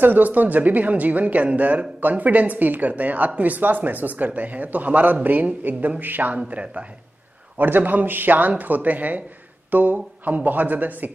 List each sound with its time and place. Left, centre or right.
0.0 s a woman's voice: right
7.5 s a woman's voice: right